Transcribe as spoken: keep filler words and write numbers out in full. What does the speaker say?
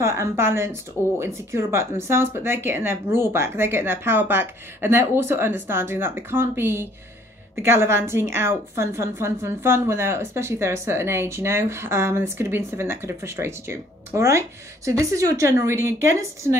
Felt unbalanced or insecure about themselves, but they're getting their raw back, they're getting their power back, and they're also understanding that they can't be the gallivanting out, fun, fun, fun, fun, fun, when they're, especially if they're a certain age, you know, um, and this could have been something that could have frustrated you. All right, so this is your general reading. Again, it's to know